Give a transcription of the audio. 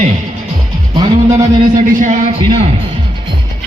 मानवंदना देण्यासाठी शाळा भिनार.